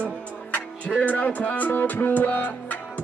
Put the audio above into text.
Geral com a mão pro ar.